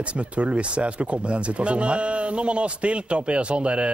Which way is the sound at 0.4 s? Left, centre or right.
Right.